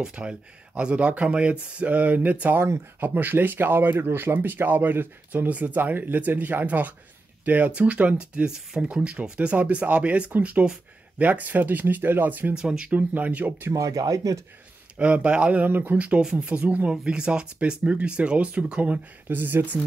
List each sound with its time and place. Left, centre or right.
0.0 s speech: centre
8.5 s speech: centre
8.8 s speech: right
12.5 s speech: centre
12.9 s speech: right
13.7 s speech: right
15.0 s speech: right
16.2 s speech: centre
16.9 s speech: centre
19.2 s speech: right